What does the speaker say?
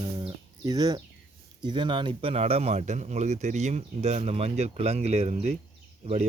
இதை நான் இப்போ நடமாட்டேன். உங்களுக்கு தெரியும், இந்த மஞ்சள் கிழங்கிலிருந்து வடிவ.